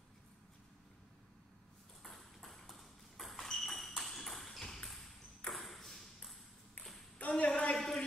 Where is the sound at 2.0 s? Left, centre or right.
Centre.